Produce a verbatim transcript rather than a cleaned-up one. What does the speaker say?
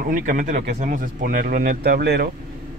Únicamente lo que hacemos es ponerlo en el tablero.